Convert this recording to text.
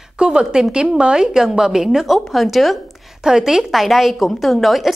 Khu vực tìm kiếm mới gần bờ biển nước Úc hơn trước. Thời tiết tại đây cũng tương đối ít.